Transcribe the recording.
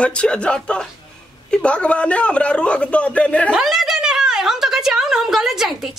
अच्छा जाता ई भगवाने हमरा रोग द देने। भले देने है, हम तो कहै छी आउ न हम गलत जाइत दै।